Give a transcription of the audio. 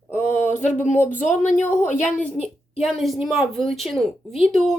Зробимо обзор на нього. Я не знімав величину відео.